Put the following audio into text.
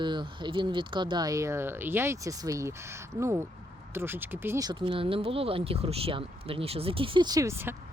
Він відкладає яйця свої, ну, трошечки пізніше, от у мене не було антихруща, верніше, закінчився.